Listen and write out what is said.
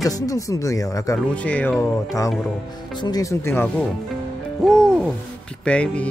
진짜 순둥순둥해요. 약간 로즈헤어 다음으로 숭둥숭둥하고. 오, big baby.